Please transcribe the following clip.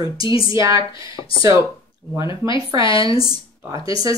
Aphrodisiac. So one of my friends bought this as